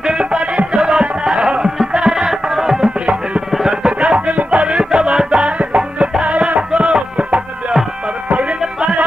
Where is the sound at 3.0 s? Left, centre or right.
Right.